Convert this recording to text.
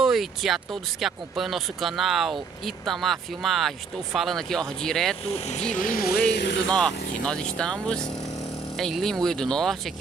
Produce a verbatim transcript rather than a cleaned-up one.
Noite a todos que acompanham nosso canal Itamar Filmagem. Estou falando aqui, ó, direto de Limoeiro do Norte. Nós estamos em Limoeiro do Norte, aqui.